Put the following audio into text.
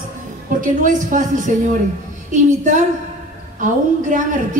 Porque no es fácil, señores, imitar a un gran artista.